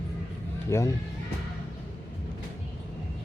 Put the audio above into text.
Yan.